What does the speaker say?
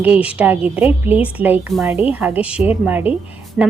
ಇಷ್ಟ ಆಗಿದ್ದರೆ please like ಮಾಡಿ, ಹಾಗೆ ಶೇರ್ ಮಾಡಿ. ನಮ್ಮ.